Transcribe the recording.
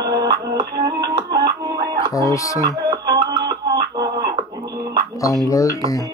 Person. I'm lurking.